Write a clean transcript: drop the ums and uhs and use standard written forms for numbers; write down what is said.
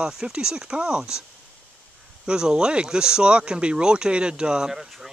56 pounds. There's a leg. This saw can be rotated.